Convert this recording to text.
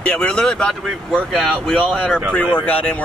Yeah, we were literally about to work out. We all had our pre-workout in. We're